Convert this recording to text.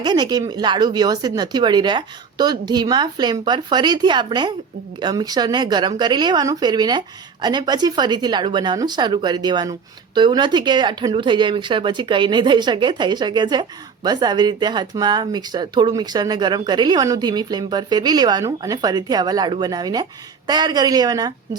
ને કે લાડુ વ્યવસ્થિત નથી વળી રહ્યા, તો ધીમા ફ્લેમ પર ફરીથી આપણે મિક્સરને ગરમ કરી લેવાનું ફેરવીને અને પછી ફરીથી લાડુ બનાવવાનું શરૂ કરી દેવાનું. તો એવું નથી કે આ ઠંડુ થઈ જાય મિક્સર પછી કંઈ નહીં થઈ શકે, થઈ શકે છે. બસ આવી રીતે હાથમાં મિક્સર, થોડું મિક્સરને ગરમ કરી લેવાનું, ધીમી ફ્લેમ પર ફેરવી લેવાનું અને ફરીથી આવા લાડુ બનાવીને તૈયાર કરી લેવાના.